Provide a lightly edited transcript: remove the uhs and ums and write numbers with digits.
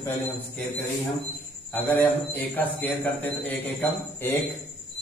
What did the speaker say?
पहले हम स्क्वायर करेंगे। हम अगर हम एक का स्क्वायर करते हैं तो एक एकम एक।